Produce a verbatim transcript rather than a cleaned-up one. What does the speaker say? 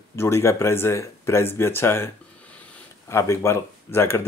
जोड़ी का प्राइस है, प्राइस भी अच्छा है। आप एक बार जाकर।